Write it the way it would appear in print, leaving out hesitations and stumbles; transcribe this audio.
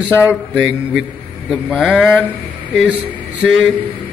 Resulting with the man is she.